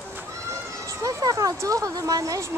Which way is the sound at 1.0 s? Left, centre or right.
Right.